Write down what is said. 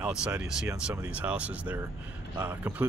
Outside, you see on some of these houses, they're completely.